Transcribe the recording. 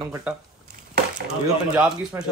खट्टा। ये तो पंजाब की स्पेशल।